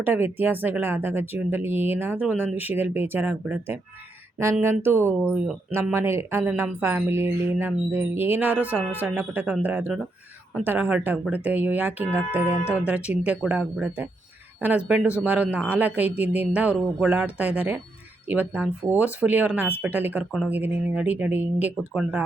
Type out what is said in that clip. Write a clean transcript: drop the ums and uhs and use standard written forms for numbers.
ಪುಟ್ಟ ವ್ಯತ್ಯಾಸಗಳಾದಾಗ ಜೀವನದಲ್ಲಿ ಏನಾದರೂ ಒಂದೊಂದು ವಿಷಯದಲ್ಲಿ ಬೇಜಾರಾಗ್ಬಿಡುತ್ತೆ. ನನಗಂತೂ ನಮ್ಮ ಮನೇಲಿ, ಅಂದರೆ ನಮ್ಮ ಫ್ಯಾಮಿಲಿಯಲ್ಲಿ ನಮ್ಮದು ಏನಾದ್ರು ಸಣ್ಣ ಪುಟ್ಟ ತೊಂದರೆ ಆದ್ರೂ ಒಂಥರ ಹರ್ಟ್ ಆಗಿಬಿಡುತ್ತೆ. ಅಯ್ಯೋ, ಯಾಕೆ ಹಿಂಗಾಗ್ತಾಯಿದೆ ಅಂತ ಒಂಥರ ಚಿಂತೆ ಕೂಡ ಆಗಿಬಿಡುತ್ತೆ. ನನ್ನ ಹಸ್ಬೆಂಡು ಸುಮಾರು ಒಂದು 4-5 ದಿನದಿಂದ ಅವರು ಗೋಳಾಡ್ತಾ ಇದ್ದಾರೆ. ಇವತ್ತು ನಾನು ಫೋರ್ಸ್ಫುಲಿ ಅವ್ರನ್ನ ಹಾಸ್ಪಿಟಲಿಗೆ ಕರ್ಕೊಂಡೋಗಿದ್ದೀನಿ. ನಡಿ ನಡಿ, ಹಿಂಗೆ ಕೂತ್ಕೊಂಡ್ರೆ.